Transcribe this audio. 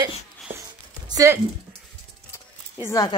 Sit. He's not gonna.